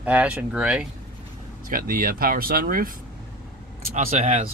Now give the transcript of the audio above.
Ash and gray. It's got the power sunroof. Also has